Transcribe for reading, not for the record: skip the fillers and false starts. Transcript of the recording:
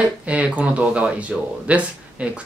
はい、この動画は以上です。